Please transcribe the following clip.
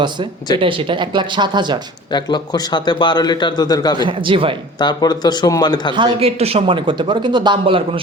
আছে, এটাই সেটা 1,07,000। 1,07,000 12 লিটার দুধের গাভী। জি ভাই। তারপরে তো সম্মানই থাকবে। হালকা একটু সম্মান করতে পারো, কিন্তু দাম বলার কোনো।